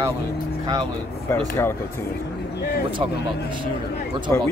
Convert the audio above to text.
Kyler, Better Calico team. We're talking about this year. We're talking about.